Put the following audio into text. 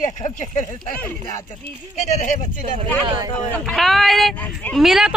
हाय रे मिला।